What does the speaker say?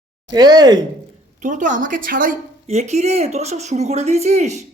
এই তোরা তো আমাকে ছাড়াই, একই রে, তোরা সব শুরু করে দিয়েছিস।